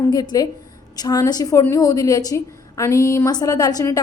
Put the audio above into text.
घेतले. छान अशी फोडणी होऊ दिली याची आणि मसाला दालचिनी.